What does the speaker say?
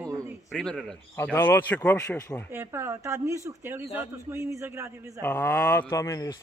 Primera radi. A da li hoće komšije svoje? E pa, tad nisu hteli, zato smo i mi zagradili zajedno. A, to mi niste.